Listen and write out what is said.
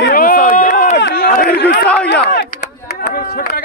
अहिर गुस्सा हो गया।